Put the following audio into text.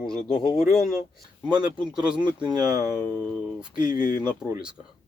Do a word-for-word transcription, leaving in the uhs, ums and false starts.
Вже договорено. У мене пункт розмитнення е, в Києві на Пролісках.